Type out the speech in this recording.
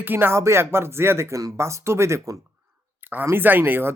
কি না হবে একবার যেয়ে দেখুন, বাস্তবে দেখুন। আমি যাই নাই।